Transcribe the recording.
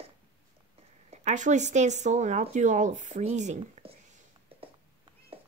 Actually stand still and I'll do all the freezing.